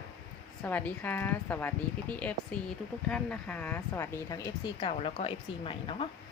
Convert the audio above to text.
สวัสดีค่ะ สวัสดีพี่พี่ FC ทุกๆท่านนะคะ สวัสดีทั้ง FC เก่าแล้วก็ FC ใหม่เนาะ